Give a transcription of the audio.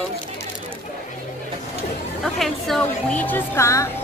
Okay, so we just got